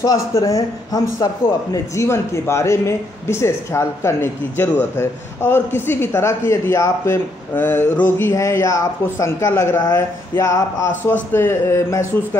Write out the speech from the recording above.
स्वस्थ रहें। हम सबको अपने जीवन के बारे में विशेष ख्याल करने की ज़रूरत है। और किसी भी तरह की यदि आप रोगी हैं या आपको शंका लग रहा है या आप अस्वस्थ महसूस कर।